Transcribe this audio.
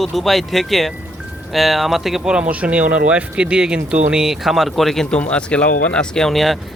Dubai থেকে আমার থেকে পরামর্শ নিয়ে ওনার ওয়াইফকে দিয়ে কিন্তু উনি খামার করে কিন্তু আজকে লাভবান। আজকে উনি